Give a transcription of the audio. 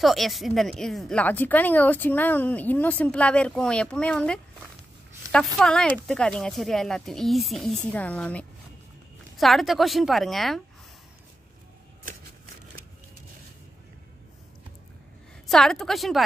So S, இந்த லாஜிக்காக நீங்கள் யோசிச்சிங்கன்னா இன்னும் சிம்பிளாகவே இருக்கும். எப்பவுமே வந்து டஃப்பாலாம் எடுத்துக்காதீங்க, சரியா? எல்லாத்தையும் ஈஸி ஈஸி தான் எல்லாமே. ஸோ அடுத்த கொஷின் பாருங்கள்.